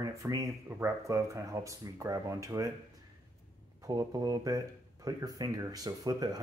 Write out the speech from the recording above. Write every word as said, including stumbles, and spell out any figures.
For me, a wrap glove kind of helps me grab onto it. Pull up a little bit, put your finger, so flip it.